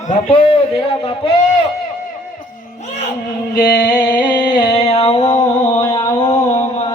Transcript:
બાપો દેરા બાપો. ગે આવો આવો.